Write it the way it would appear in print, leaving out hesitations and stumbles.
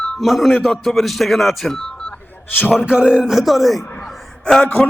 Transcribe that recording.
মাননীয় তথ্য উপদেষ্টা এখানে আছেন, সরকারের ভেতরে এখন।